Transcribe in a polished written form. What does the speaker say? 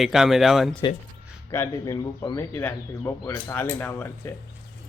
કામે જવાનું છે. ગાડી લઈને બપોર મેકી દે, પછી બપોરે તો હાલીને આવવાનું છે.